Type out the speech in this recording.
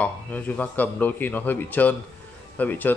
Nhưng chúng ta cầm đôi khi nó hơi bị trơn.